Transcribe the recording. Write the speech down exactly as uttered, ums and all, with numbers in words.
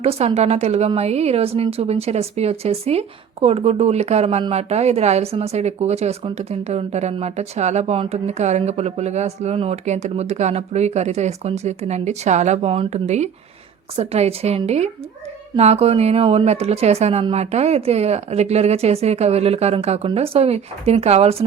To సండ్రానా Telugu అమ్మాయి. ఈరోజు నేను చూపించే రెసిపీ వచ్చేసి కోడిగుడ్డు ఉల్లికారం అనమాట. ఇది రాయలసీమ సైడ్ ఎక్కువగా చేసుకుంటూ తింటూ ఉంటారనమాట. చాలా బాగుంటుంది, కారంగా పులుపులుగా. అసలు నోటికి ఎంత ముద్దు కానప్పుడు ఈ కర్రీ చేసుకొని తినండి, చాలా బాగుంటుంది. ఒకసారి ట్రై చేయండి. నాకు నేను ఓన్ మెథడ్లో చేశాను అనమాట. ఇది రెగ్యులర్గా చేసే వెల్లుల్లి కారం కాకుండా. సో దీనికి కావాల్సిన